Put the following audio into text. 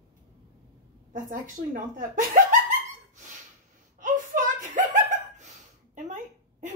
That's actually not that bad. Oh fuck. Am I?